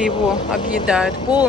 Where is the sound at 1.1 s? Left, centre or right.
Centre.